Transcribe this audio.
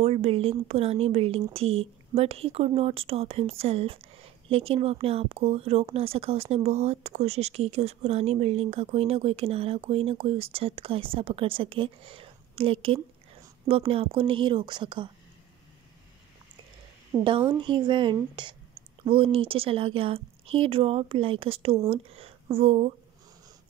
Old building, पुरानी building थी। But he could not stop himself, लेकिन वो अपने आप को रोक ना सका। उसने बहुत कोशिश की कि उस पुरानी बिल्डिंग का कोई ना कोई किनारा, कोई ना कोई उस छत का हिस्सा पकड़ सके, लेकिन वो अपने आप को नहीं रोक सका। Down he went, वो नीचे चला गया। He dropped like a stone, वो